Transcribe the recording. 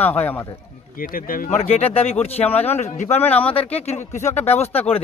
হয় আমাদের। গেটের দাবি। আমরা গেটের দাবি করছি আমরা, যেমন ডিপার্টমেন্ট আমাদেরকে কিছু একটা ব্যবস্থা করে।